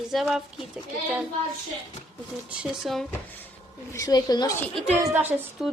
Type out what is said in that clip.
Zabawki, takie ten. Te trzy są w złej kolejności. I to jest nasze studio.